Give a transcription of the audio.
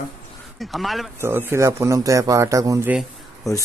तो फिलहाल पूनम तो यहाँ पर आटा गूंद रही है और।